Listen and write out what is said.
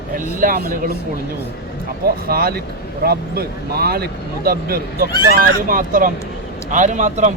എല്ലാ അമലുകളും പൊളിഞ്ഞു പോകും. അപ്പോൾ ഖാലിഖ്, റബ്ബ്, മാലിക്, മുദബ്ബിർ ഇതൊക്കെ ആര് മാത്രം? ആര് മാത്രം?